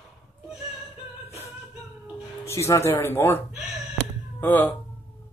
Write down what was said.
She's not there anymore.